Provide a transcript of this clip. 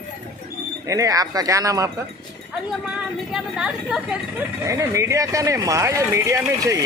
नहीं, आपका क्या नाम आपका? अरे माँ, मीडिया में डाल। नहीं, मीडिया का नहीं माँ, ये मीडिया में चाहिए।